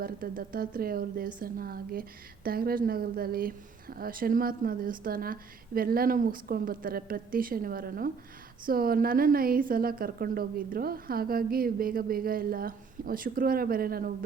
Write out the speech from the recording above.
ಬರುತ್ತೆ ದತ್ತಾತ್ರೇಯ ಅವ್ರ ದೇವಸ್ಥಾನ, ಹಾಗೆ ತ್ಯಾಗರಾಜ ನಗರದಲ್ಲಿ ಶನಿಮಹಾತ್ಮ ದೇವಸ್ಥಾನ, ಇವೆಲ್ಲನೂ ಮುಗಿಸ್ಕೊಂಡು ಬರ್ತಾರೆ ಪ್ರತಿ ಶನಿವಾರವೂ. ಸೊ ನನ್ನನ್ನು ಈ ಸಲ ಕರ್ಕೊಂಡೋಗಿದ್ದರು. ಹಾಗಾಗಿ ಬೇಗ ಬೇಗ ಎಲ್ಲ, ಶುಕ್ರವಾರ ಬೇರೆ ನಾನು.